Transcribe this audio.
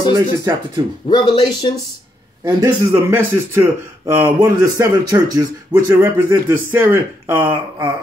Revelation chapter 2. Revelations. And this is a message to one of the seven churches, which represent the seven.